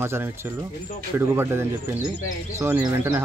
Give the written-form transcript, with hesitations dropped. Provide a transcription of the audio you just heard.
సమాచారం ఇచ్చారు, పిడుగుపడ్డదని చెప్పింది. సో నేను వెంటనే.